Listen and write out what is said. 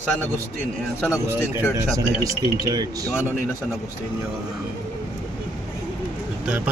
San Agustin, ayan. San Agustin Church Ganda, San ata yan. Agustin Church. Yung ano nila San Agustin, yung At,